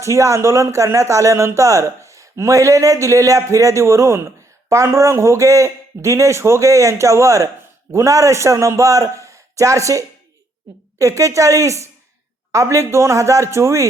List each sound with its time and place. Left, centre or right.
0.0 s speech: right